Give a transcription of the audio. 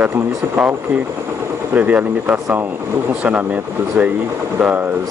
Municipal que prevê a limitação do funcionamento dos veículos, das